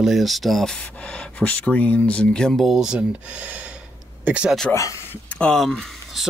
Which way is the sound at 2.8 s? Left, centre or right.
Centre.